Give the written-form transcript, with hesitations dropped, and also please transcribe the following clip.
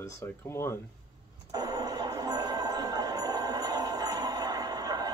It's like, come on.